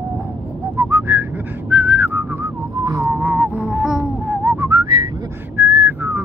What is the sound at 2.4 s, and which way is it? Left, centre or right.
Whistling, right.